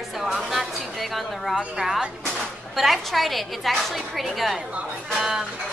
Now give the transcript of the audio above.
So I'm not too big on the raw crab, but I've tried it. It's actually pretty good.